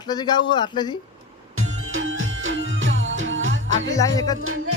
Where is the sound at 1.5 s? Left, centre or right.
Right.